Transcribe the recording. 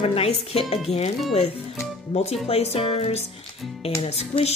A nice kit again with multiplacers and a squish.